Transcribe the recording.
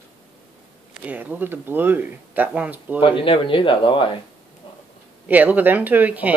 Yeah, look at the blue. That one's blue. But you never knew that though, eh? Yeah, look at them two.